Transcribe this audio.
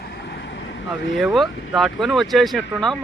అవి ఏవో దాటుకొని వచ్చేసినట్టున్నాం.